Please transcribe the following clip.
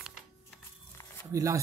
अभी लास्ट।